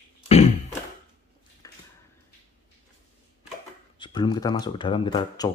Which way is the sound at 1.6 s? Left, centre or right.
Centre.